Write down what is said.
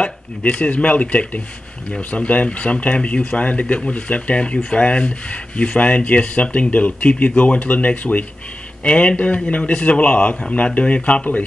But this is metal detecting. You know, sometimes you find a good one, and sometimes you find just something that'll keep you going till the next week. And you know, this is a vlog. I'm not doing a compilation.